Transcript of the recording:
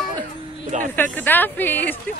खुदा हाफिज़।